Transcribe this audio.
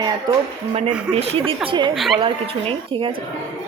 এত মানে বেশি দিচ্ছে বলার কিছু নেই, ঠিক আছে।